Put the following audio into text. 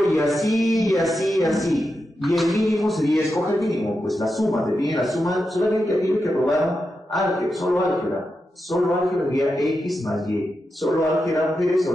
Y así, y así, y así. Y el mínimo sería, escoge el mínimo, pues la suma, te piden la suma solamente aquellos que aprobaron álgebra, solo álgebra. Solo álgebra sería X más Y. Solo álgebra mujeres.